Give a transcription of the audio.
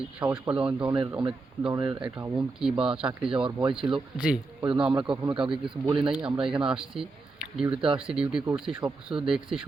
সাহস পালে অনেক ধরনের একটা হুমকি বা চাকরি যাওয়ার ভয় ছিল। জি। ওই জন্য আমরা কখনো কাউকে কিছু বলি নাই। আমরা এখানে আসছি, ডিউটিতে আসছি, ডিউটি করছি, সব কিছু দেখছি।